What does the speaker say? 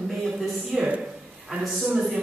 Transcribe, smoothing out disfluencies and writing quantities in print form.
May of this year. And as soon as the